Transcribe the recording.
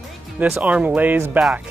This arm lays back.